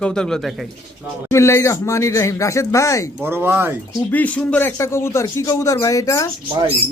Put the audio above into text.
কবুতরগুলো দেখাই। বিসমিল্লাহির রহমানির রহিম। রাশেদ ভাই, বড় ভাই, খুবই সুন্দর একটা কবুতর। কি কবুতর ভাই এটা? ভাই।